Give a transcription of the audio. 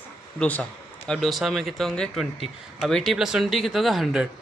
डोसा। अब डोसा में कितने होंगे? 20। अब 80 प्लस 20 कितना होगा? 100।